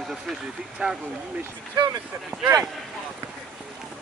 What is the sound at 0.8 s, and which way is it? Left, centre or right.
Speech, right.